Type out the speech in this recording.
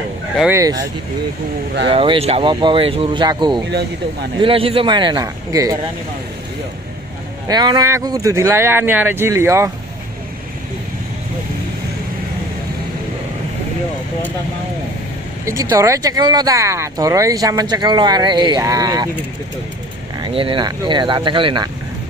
Ya wis. Iki duwe kurang. Ya wis gak apa-apa wis urus aku. Mila situk maneh. Mila situ maneh nak. Nggih. Barane mau. Iya. Nek ono aku kudu dilayani arek cilik yo. Iya, kelontang mau. Iki doroe cekelno ta? Doroe sampean cekelno areke ya. Nah, ngene nak, ngene tak cekeli nak.